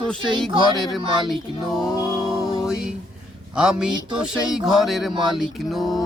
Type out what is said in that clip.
তো সেই ঘরের মালিক নই, আমি তো সেই ঘরের মালিক নই।